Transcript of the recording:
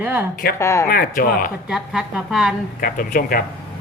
ด้อ แคปหน้าจอ ชอบกระจัดคัดกระพาน ครับท่านผู้ชมครับ